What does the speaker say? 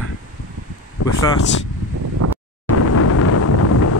With that.